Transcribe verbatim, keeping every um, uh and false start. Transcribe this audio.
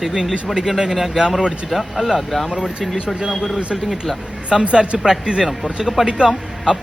ശരിക്കും ഇംഗ്ലീഷ് പഠിക്കേണ്ടത് എങ്ങനെയാ? ഗ്രാമർ പഠിച്ചിട്ടാ? അല്ല, ഗ്രാമർ പഠിച്ച് ഇംഗ്ലീഷ് പഠിച്ചാൽ നമുക്കൊരു റിസൾട്ടും കിട്ടില്ല. സംസാരിച്ച് പ്രാക്ടീസ് ചെയ്യണം. കുറച്ചൊക്കെ പഠിക്കാം. ആ.